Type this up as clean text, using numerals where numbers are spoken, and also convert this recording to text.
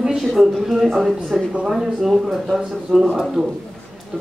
Двічі контужений, але після лікування знову повертався в зону АТО.